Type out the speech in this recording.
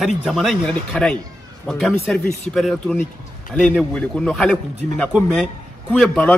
C'est à dire jamana in yɛrɛ de ka d'a ye wa. Gami Service Super Électronique, ale ye ne wele ko non, k'ale kun dimina ko mais k'u ye ballon.